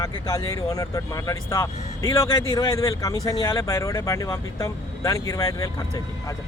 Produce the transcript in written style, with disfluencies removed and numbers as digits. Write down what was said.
నాకే కాల్ చేయరు, ఓనర్ తోటి మాట్లాడిస్తా. డీలోకి అయితే 25,000 కమిషన్ ఇవ్వాలి. బై రోడే బండి పంపిస్తాం, దానికి 25,000 ఖర్చు అవుతుంది.